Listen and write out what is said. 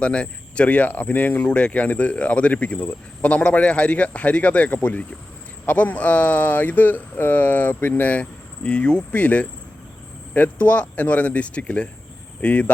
തന്നെ ചെറിയ അഭിനയങ്ങളിലൂടെയൊക്കെയാണിത് അവതരിപ്പിക്കുന്നത്. അപ്പോൾ നമ്മുടെ പഴയ ഹരികഥയൊക്കെ പോലിരിക്കും. അപ്പം ഇത് പിന്നെ ഈ UP-യിൽ എത്വ എന്ന് പറയുന്ന ഡിസ്ട്രിക്റ്റിൽ ഈ